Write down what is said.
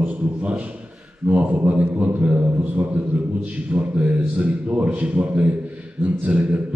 Trufaș, nu a fost, ba din contră, a fost foarte drăguț și foarte săritor și foarte înțelegător.